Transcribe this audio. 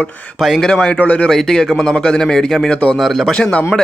ഭയങ്കരമായിട്ടുള്ളൊരു rate കേൾക്കുമ്പോൾ നമുക്കതിനെ മേടിക്കാൻ പിന്നെ തോന്നാറില്ല. പക്ഷേ നമ്മുടെ